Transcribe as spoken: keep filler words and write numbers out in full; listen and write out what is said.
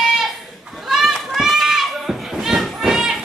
Come on, Chris!